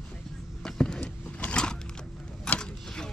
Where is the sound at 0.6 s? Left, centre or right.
Left.